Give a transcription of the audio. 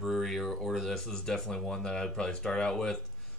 Brewery or order this. This is definitely one that I would probably start out with.